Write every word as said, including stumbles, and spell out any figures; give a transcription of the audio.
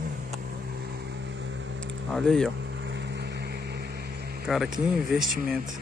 Olha aí, ó. Cara, que investimento.